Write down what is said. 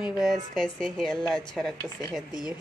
Viewers, कैसे है? अल्लाह अच्छा रखो, सेहत दिए।